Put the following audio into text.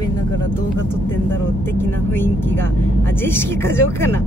べながら動画撮ってんだろう的な雰囲気が、あ、自意識過剰かな。